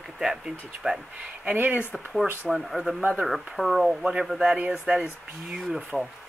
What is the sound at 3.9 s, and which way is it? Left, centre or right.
Speech, centre.